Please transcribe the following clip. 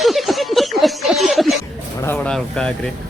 ಬಡ ಬಡ ರೊಕ್ಕ ಹಾಕ್ರಿ.